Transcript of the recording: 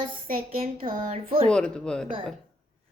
Second, third, fourth. Fourth, बरं.